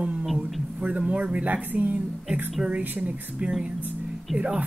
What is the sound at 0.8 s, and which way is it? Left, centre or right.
Speech, right.